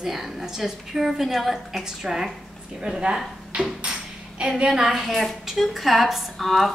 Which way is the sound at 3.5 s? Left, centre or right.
Centre.